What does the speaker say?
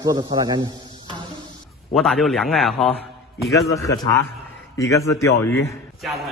桌子擦擦干净。我大舅两个爱好，一个是喝茶，一个是钓鱼。